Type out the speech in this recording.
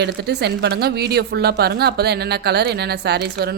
எடுத்துகிட்டு சென்ட் பண்ணுங்கள். வீடியோ ஃபுல்லாக பாருங்கள். அப்போ தான் என்னென்ன கலர், என்னென்ன சாரீஸ் வரும்னு.